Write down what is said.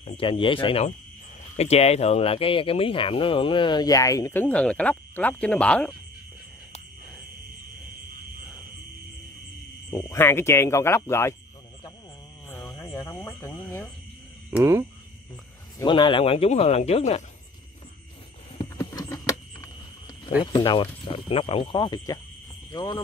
Trên dễ sảy nổi. Cái chê thường là cái mí hàm nó dai, nó cứng hơn là cái lóc chứ nó bở lắm. Hai cái chê con cá lóc rồi. Ừ. Bữa nay lại quảng chúng hơn lần trước nè. Cái nóc trên đâu rồi? Cái nóc ổng khó thiệt chứ.